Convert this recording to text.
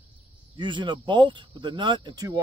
Using a bolt with a nut and two